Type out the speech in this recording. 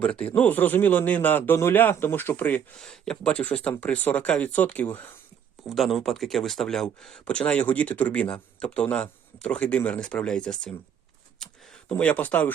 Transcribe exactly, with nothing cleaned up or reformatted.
Оберти. Ну, зрозуміло, не на до нуля, тому що при, я побачив, щось там при сорока відсотках, в даному випадку, як я виставляв, починає гудіти турбіна. Тобто вона трохи димер не справляється з цим. Тому я поставив.